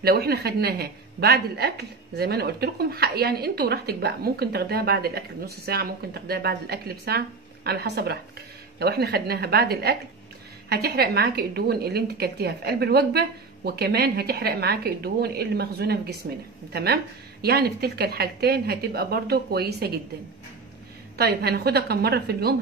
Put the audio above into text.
لو إحنا خدناها بعد الأكل زي ما أنا قلت لكم، يعني انتوا وراحتك بقى، ممكن تاخديها بعد الأكل بنص ساعة، ممكن تاخديها بعد الأكل بساعة، على حسب راحتك. لو إحنا خدناها بعد الأكل هتحرق معاكي الدهون اللي انت كلتيها في قلب الوجبة، وكمان هتحرق معاكي الدهون اللي مخزونه في جسمنا. تمام؟ يعني في تلك الحالتين هتبقى برضو كويسة جدا. طيب هناخدها كم مرة في اليوم؟